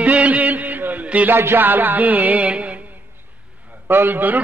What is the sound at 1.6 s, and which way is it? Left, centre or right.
Music, right.